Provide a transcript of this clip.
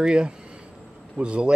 Area was the